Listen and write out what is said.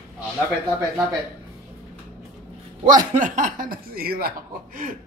Oh, lapit, lapit, lapit. Wala! Nasira ko.